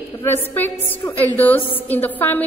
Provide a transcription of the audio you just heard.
Respects to elders in the family.